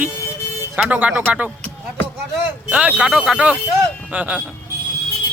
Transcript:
কাটো কাটো কাটো, এই কাটো কাটো।